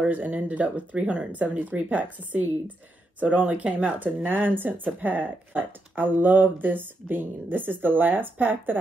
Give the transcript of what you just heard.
and ended up with 373 packs of seeds. So it only came out to 9 cents a pack. But I love this bean. This is the last pack that